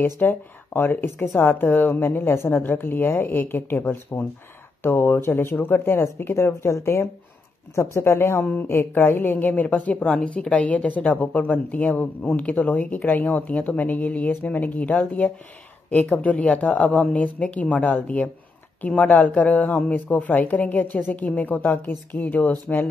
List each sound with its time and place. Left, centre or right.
0.0 s a woman's voice: left